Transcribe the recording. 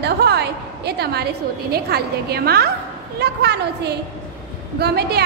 હોય એ તમારે શોધીને ખાલી જગ્યામાં લખવાનો છે. ગમે તે.